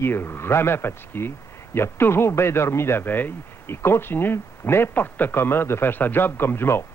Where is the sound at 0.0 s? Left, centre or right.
Left.